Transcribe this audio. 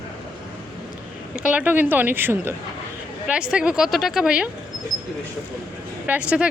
এই কালারটাও কিন্তু অনেক সুন্দর। প্রাইস থাকবে কত টাকা ভাইয়া? প্রাইসটা থাকবে।